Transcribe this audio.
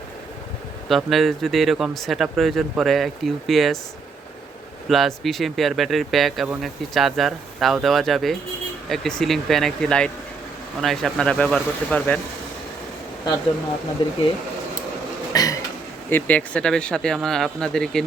তো আপনাদের যদি এরকম সেট প্রয়োজন পড়ে, একটি UPS plus 20 ampere battery pack এবং একটি চার্জার, তাও দেওয়া যাবে। একটি সিলিং ফ্যান, একটি লাইট অনায়াসে আপনারা ব্যবহার করতে পারবেন। তার জন্য আপনাদেরকে এই প্যাক সেট সাথে আপনাদেরকে।